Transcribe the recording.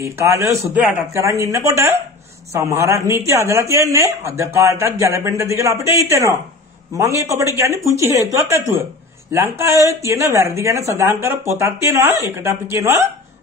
ඒ කාලේ සුදු යටත් කරන් ඉන්නකොට සමහරක් නීති හදලා තියෙන්නේ අද කාලටත් ගැලපෙන්නද කියලා අපිට හිතෙනවා. මම ඒක ඔබට කියන්නේ පුංචි හේතුවක් ඇතුව. ලංකාවේ තියෙන වැරදි ගැන සඳහන් කර පොතක් තියෙනවා. ඒකට අපි කියනවා.